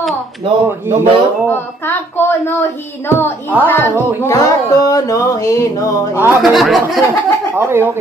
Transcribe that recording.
No, no ba yun? Oh, Kako no hi no itami mo. Kako no hi no. Ah, okay.